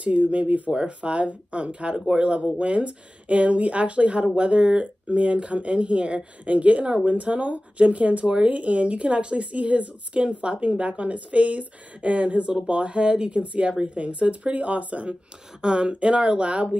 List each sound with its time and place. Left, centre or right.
0.0 s speech: right
15.6 s speech: right